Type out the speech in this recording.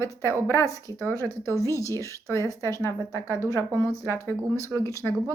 Te obrazki, to, że ty to widzisz, to jest też nawet taka duża pomoc dla twojego umysłu logicznego, bo